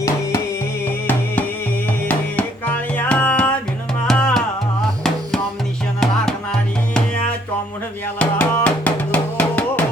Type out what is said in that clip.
કાળિયા ભીલમાં નામ નિશાન રાખનારી ચોમુંડ વેલા.